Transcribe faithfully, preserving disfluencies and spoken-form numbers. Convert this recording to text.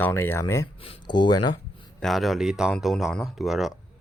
နဲ့ရမယ်ကိုပဲနော်ဒါကတော့လေးသောင်းသုံးထောင်နော်သူကတော့။